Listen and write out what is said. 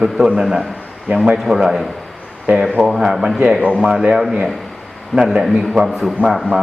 ต้นๆนั่นน่ะยังไม่เท่าไหร่ แต่พอหากมันแยกออกมาแล้วเนี่ย นั่นแหละมีความสุขมากมาย